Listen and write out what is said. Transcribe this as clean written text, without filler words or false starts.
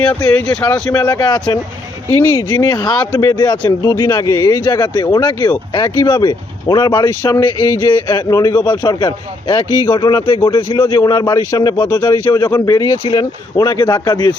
এই যে সাড়াসীমা এলাকায় আছেন, ইনি যিনি হাত বেঁধে আছেন দুদিন আগে এই জায়গাতে, ওনাকেও একইভাবে ওনার বাড়ির সামনে এই যে ননীগোপাল সরকার একই ঘটনাতে ঘটেছিল যে ওনার বাড়ির সামনে পথচারী হিসেবে যখন বেরিয়েছিলেন ওনাকে ধাক্কা দিয়েছিল।